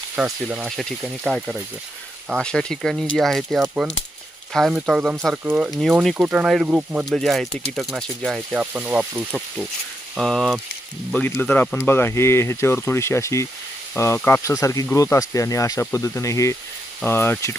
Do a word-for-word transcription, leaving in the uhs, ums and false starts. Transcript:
असतील आणि अशा ठिकाणी काय करायचं? अशा ठिकाणी जे आहे ते आपण थायमिथॉक्झामसारखं निओनिकोटनाइड ग्रुपमधलं जे आहे ते कीटकनाशक जे आहे ते आपण वापरू शकतो. बघितलं तर आपण बघा, हे ह्याच्यावर थोडीशी अशी कापसासारखी ग्रोथ असते आणि अशा पद्धतीने हे चिट.